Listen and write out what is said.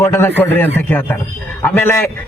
ಫೋಟೋದಾಗ ಕೊಡ್ರಿ ಅಂತ ಕೇಳ್ತಾರೆ. ಆಮೇಲೆ.